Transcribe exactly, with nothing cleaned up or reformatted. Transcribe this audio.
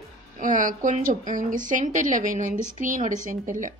கொஞ்சம் இங்கே சென்டரில் வேணும், இந்த ஸ்க்ரீனோட சென்டரில்.